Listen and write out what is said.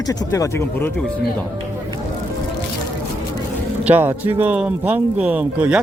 축제가 지금 벌어지고 있습니다. 자, 지금 방금 그